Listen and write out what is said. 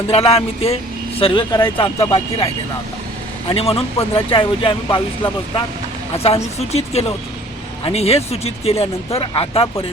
15ला आम्ही ते सर्वे करायचा आमचा बाकी राहिलेला होता आणि म्हणून 15च्या ऐवजी आम्ही 22ला बसणार असं आम्ही सूचित केलं होतं. आणि हे सूचित केल्यानंतर आतापर्यंत.